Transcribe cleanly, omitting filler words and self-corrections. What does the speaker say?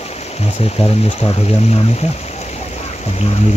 यहाँ से कारंजा स्टार्ट हो गया हमने आने का। और मेरी।